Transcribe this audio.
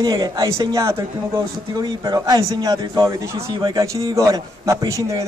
Hai segnato il primo gol su tiro libero, hai segnato il gol decisivo ai calci di rigore, ma a prescindere.